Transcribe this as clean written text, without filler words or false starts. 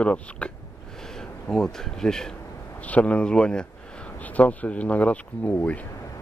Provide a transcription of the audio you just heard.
Зеленоградск. Вот здесь официальное название станция Зеленоградск Новый.